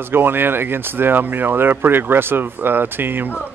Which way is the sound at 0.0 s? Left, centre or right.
Right.